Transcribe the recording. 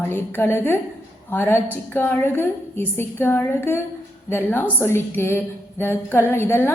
அழகு, ஆராய்ச்சிக்கு அழகு, இசைக்கு அழகு, இதெல்லாம் சொல்லிட்டு இதெல்லாம்.